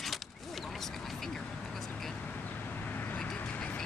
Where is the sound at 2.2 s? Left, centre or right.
Left.